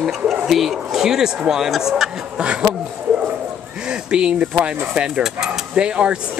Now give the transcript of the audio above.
The cutest ones being the prime offender. They are.